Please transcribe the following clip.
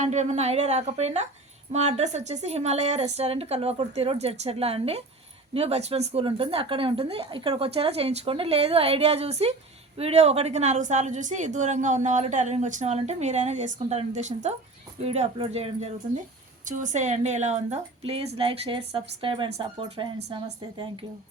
ఇలాంటివి ఏమైనా ఐడియా రాకపోయినా మా అడ్రస్ వచ్చేసి హిమాలయ రెస్టారెంట్, కల్వకుర్తి రోడ్, జడ్చర్ల అండి. న్యూ బచ్పన్ స్కూల్ ఉంటుంది, అక్కడే ఉంటుంది. ఇక్కడికి వచ్చేలా చేయించుకోండి. లేదు ఐడియా చూసి వీడియో ఒకటికి నాలుగు సార్లు చూసి దూరంగా ఉన్న వాళ్ళు, టైలరింగ్ వచ్చిన వాళ్ళు ఉంటే మీరైనా చేసుకుంటారనే ఉద్దేశంతో వీడియో అప్లోడ్ చేయడం జరుగుతుంది. చూసేయండి ఎలా ఉందో. Please like, share, subscribe and support, friends. నమస్తే, thank you.